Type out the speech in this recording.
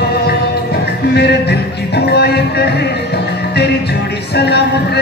मेरे दिल की दुआ ये कहे तेरी जोड़ी सलामत।